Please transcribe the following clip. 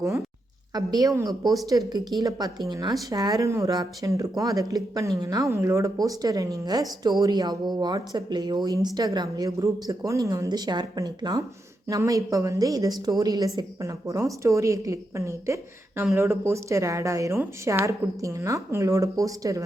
அப்படியே உங்கள் போஸ்டருக்கு கீழே பார்த்தீங்கன்னா ஷேருன்னு ஒரு ஆப்ஷன் இருக்கும். அதை கிளிக் பண்ணிங்கன்னா உங்களோட போஸ்டரை நீங்கள் ஸ்டோரியாவோ வாட்ஸ்அப்லேயோ இன்ஸ்டாகிராம்லேயோ குரூப்ஸுக்கோ நீங்கள் வந்து ஷேர் பண்ணிக்கலாம். நம்ம இப்போ வந்து இதை ஸ்டோரியில் செட் பண்ண போகிறோம். ஸ்டோரியை கிளிக் பண்ணிவிட்டு நம்மளோட போஸ்டர் ஆட் ஆயிரும். ஷேர் கொடுத்தீங்கன்னா உங்களோட போஸ்டர்.